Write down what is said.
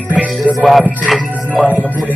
Bitch, that's why I be chasing this money. I'm